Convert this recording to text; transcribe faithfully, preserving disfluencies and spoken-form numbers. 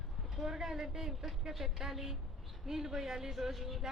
కూరగాయలు అంటే ఇంట్రెస్ట్గా పెట్టాలి, నీళ్ళు పోయాలి రోజు.